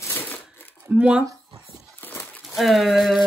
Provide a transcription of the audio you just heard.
Moi.